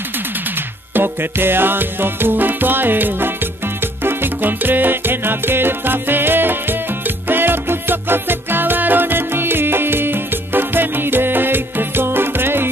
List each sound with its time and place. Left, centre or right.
0.9 s music: right